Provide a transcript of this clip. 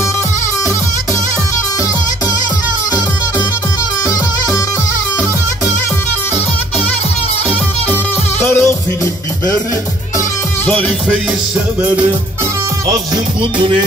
Karanfilin biberi, Zarife'yi severim, ağzın burnun.